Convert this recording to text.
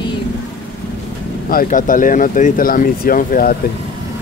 Ay, Catalina, no te diste la misión, fíjate.